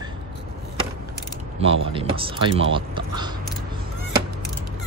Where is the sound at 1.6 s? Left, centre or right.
Centre.